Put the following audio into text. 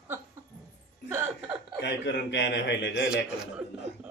काय करून काय नाही व्हायला ग लेकराला तुला.